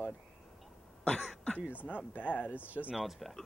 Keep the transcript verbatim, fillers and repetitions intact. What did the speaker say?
Dude, it's not bad. It's just... No, it's bad.